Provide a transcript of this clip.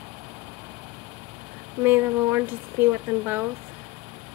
May the Lord just be with them both.